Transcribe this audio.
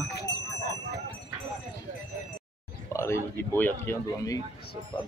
Farelo de boi aqui, ó, do amigo. Seu Fábio.